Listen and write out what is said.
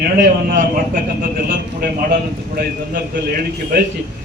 ನಿರ್ಣಯವನ್ನು ಮಾಡ್ತಕ್ಕಂಥದ್ದು ಎಲ್ಲರೂ ಕೂಡ ಮಾಡೋಣ ಅಂತ ಕೂಡ ಈ ಸಂದರ್ಭದಲ್ಲಿ ಹೇಳಿಕೆ ಬಯಸಿ.